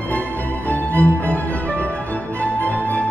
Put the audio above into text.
(no speech)